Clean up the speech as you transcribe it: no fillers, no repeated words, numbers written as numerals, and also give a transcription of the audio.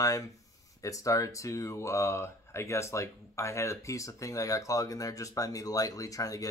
It started to, I guess, like I had a piece of thing that got clogged in there just by me lightly trying to get